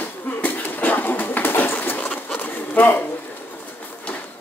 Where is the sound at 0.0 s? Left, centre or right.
Left.